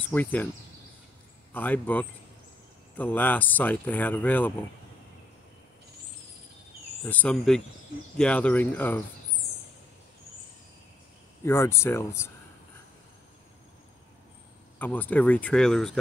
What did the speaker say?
Weekend. I booked the last site they had available. There's some big gathering of yard sales. Almost every trailer's got.